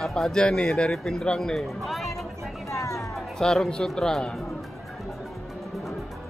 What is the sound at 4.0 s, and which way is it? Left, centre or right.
Speech, centre.